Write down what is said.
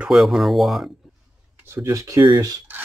1200 watt. So just curious.